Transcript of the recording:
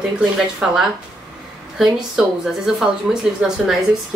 Tenho que lembrar de falar Rani Souza. Às vezes eu falo de muitos livros nacionais e eu esqueço.